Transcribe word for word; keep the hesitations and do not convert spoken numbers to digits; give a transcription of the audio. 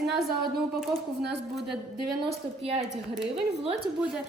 Ціна за одну упаковку в нас буде дев'яносто п'ять гривень. В лоті буде.